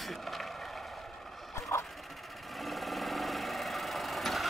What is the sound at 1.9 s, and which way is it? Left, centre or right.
Sewing machine, centre.